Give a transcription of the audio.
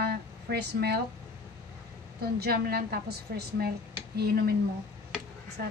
Fresh milk. Itong jam lang tapos fresh milk. Iinumin mo. Sa